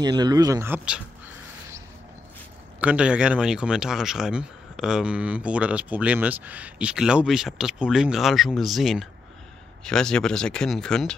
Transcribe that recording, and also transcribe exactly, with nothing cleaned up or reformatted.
Ihr eine Lösung habt, könnt ihr ja gerne mal in die Kommentare schreiben, ähm, wo da das Problem ist. Ich glaube, ich habe das Problem gerade schon gesehen. Ich weiß nicht, ob ihr das erkennen könnt.